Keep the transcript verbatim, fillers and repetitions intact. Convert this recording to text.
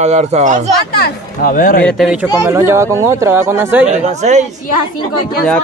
Garza. A ver, mire, este bicho comelón ya va con otra, va con las seis. Con seis. Y a cinco. Ya.